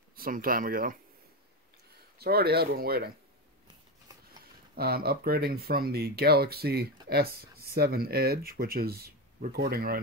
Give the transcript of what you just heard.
Some time ago. So I already had one waiting. I'm upgrading from the Galaxy S7 Edge, which is recording right